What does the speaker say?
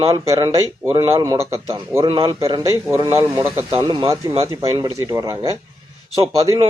நாள் பிரண்டை, ஒரு நாள் முடக்கத்தான், ஒரு நாள் பிரண்டை, ஒரு நாள் முடக்கத்தான்னு மாற்றி மாற்றி பயன்படுத்திட்டு வர்றாங்க. ஸோ 11.